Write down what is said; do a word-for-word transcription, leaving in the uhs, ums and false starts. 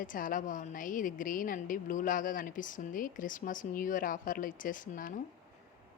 చాలా బాగున్నాయి. ఇది గ్రీన్ అండి, బ్లూ లాగా కనిపిస్తుంది. Christmas new year ఆఫర్లో ఇచ్చేస్తున్నాను.